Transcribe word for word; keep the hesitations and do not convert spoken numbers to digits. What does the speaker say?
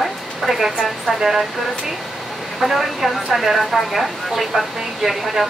Menegakkan sandaran kursi, menurunkan sandaran tangan, lipat meja di hadapan.